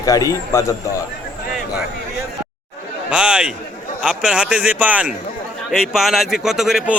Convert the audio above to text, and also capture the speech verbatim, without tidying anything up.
গাড়ি বাজার দর। ভাই, আপনার হাতে যে পান, এই পান আজকে কত করে?